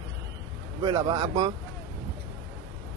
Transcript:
Vous voyez là-bas, Agban.